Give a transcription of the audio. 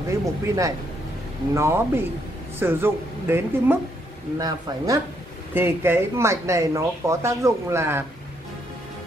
Cái bộ pin này nó bị sử dụng đến cái mức là phải ngắt, thì cái mạch này nó có tác dụng là.